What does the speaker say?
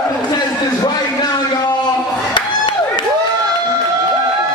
Contestants right now, y'all.